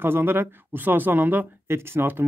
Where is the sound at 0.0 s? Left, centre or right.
Right.